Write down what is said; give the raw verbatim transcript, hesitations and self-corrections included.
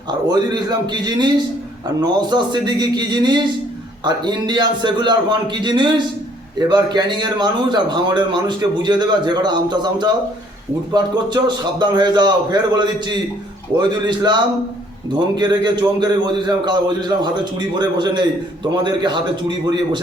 আর ওহিদুল ইসলাম কী জিনিস, আর নওশাদ সিদ্দিকী কী জিনিস, আর Indian secular front কী জিনিস, এবার ক্যানিংয়ের মানুষ আর ভাঙড়ের মানুষকে বুঝিয়ে দেবে। আর যে কটা আমচা চামচা উৎপাত করছো, সাবধান হয়ে যাও। ফের বলে দিচ্ছি, ওহিদুল ইসলাম ধমকে রেখে চমকে রেখে ওহিদুল ইসলাম ওহিদুল ইসলাম হাতে চুড়ি পরে বসে নেই, তোমাদেরকে হাতে চুড়ি পরিয়ে বসে।